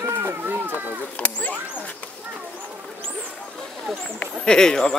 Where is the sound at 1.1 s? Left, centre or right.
Left.